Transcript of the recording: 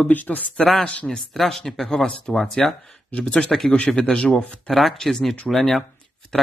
Być to strasznie, strasznie pechowa sytuacja, żeby coś takiego się wydarzyło w trakcie znieczulenia, w